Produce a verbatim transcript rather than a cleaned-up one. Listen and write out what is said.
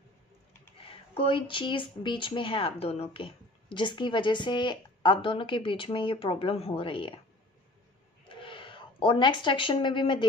कोई चीज़ बीच में है आप दोनों के, जिसकी वजह से आप दोनों के बीच में ये प्रॉब्लम हो रही है। और नेक्स्ट एक्शन में भी मैं।